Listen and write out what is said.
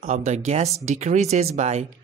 of the gas decreases by